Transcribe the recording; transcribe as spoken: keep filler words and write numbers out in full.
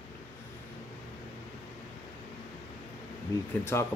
We can talk.